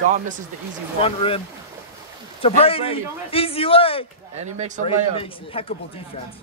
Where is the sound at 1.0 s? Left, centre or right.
Left.